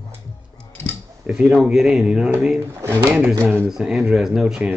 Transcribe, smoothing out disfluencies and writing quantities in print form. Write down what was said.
If he don't get in, you know what I mean? Like Andrew's not in this. Andrew has no chance.